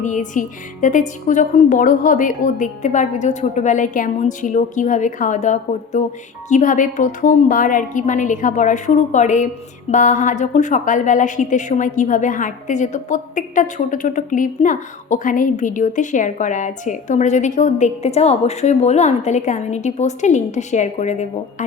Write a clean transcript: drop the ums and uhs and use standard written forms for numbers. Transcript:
দিয়েছি, যাতে চিকু যখন বড় হবে ও দেখতে পারবে যে ও ছোটোবেলায় কেমন ছিল, কীভাবে খাওয়া দাওয়া করতো, কীভাবে প্রথমবার আর কি মানে লেখাপড়া শুরু করে, বা যখন সকালবেলা শীতের সময় কীভাবে হাঁটতে যেত, প্রত্যেকটা ছোটো ছোটো ক্লিপ না ওখানে ভিডিওতে শেয়ার করা আছে। তোমরা যদি কেউ দেখতে চাও অবশ্যই বলো, আমি তাহলে কমিউনিটি পোস্টে লিঙ্কটা শেয়ার করে দেবো। আর